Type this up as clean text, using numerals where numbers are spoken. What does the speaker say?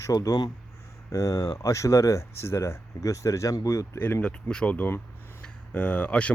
Olduğum aşıları sizlere göstereceğim. Bu elimde tutmuş olduğum aşı.